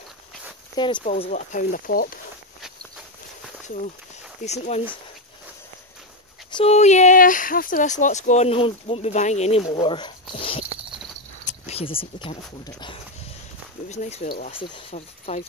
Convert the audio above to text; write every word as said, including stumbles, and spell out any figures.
Tennis balls are like a pound a pop. So, decent ones. So yeah, after this lot's gone, I won't, won't be buying any more. Because I simply can't afford it. It was nice while it lasted, five, five.